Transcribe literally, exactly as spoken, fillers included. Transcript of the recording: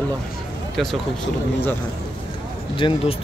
कैसा खूबसूरत मंज़र है। जिन दोस्तों।